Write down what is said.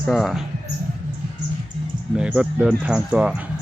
ก็ เหนื่อยก็เดินทางต่อ